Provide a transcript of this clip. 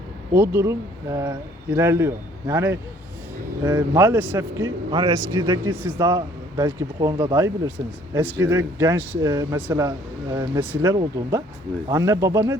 O durum ilerliyor. Yani maalesef ki hani eskideki siz daha belki bu konuda daha iyi bilirsiniz. Eskide genç mesela nesiller olduğunda anne baba ne